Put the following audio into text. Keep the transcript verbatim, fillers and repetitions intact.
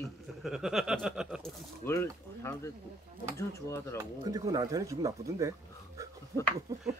그걸 사람들이 엄청 좋아하더라고. 근데 그거 나한테는 기분 나쁘던데.